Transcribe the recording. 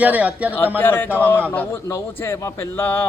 અત્યારે તમારું અત્યારે જો અટકાવવામાં આવતા નવું નવું છે, એમાં પહેલાં.